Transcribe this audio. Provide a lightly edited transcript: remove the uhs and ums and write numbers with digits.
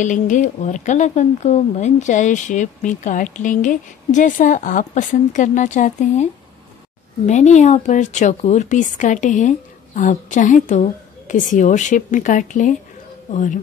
लेंगे और कलाकंद को मनचाहे शेप में काट लेंगे, जैसा आप पसंद करना चाहते हैं। मैंने यहाँ पर चौकोर पीस काटे हैं, आप चाहें तो किसी और शेप में काट लें। और